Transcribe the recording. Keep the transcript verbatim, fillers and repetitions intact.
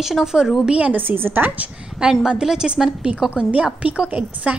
Of ruby and C Z touch and మధ్యలో వచ్చేసి మనకి పీకాక్ ఉంది. ఆ పీకాక్ ఎగ్జాక్ట్.